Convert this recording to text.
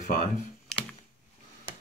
5.